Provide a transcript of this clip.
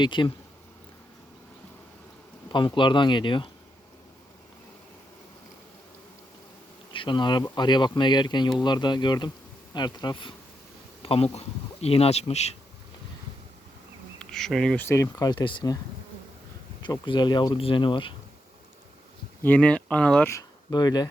Ekim pamuklardan geliyor. Şu an araya bakmaya gelirken yollarda gördüm. Her taraf pamuk yeni açmış. Şöyle göstereyim kalitesini. Çok güzel yavru düzeni var. Yeni analar böyle.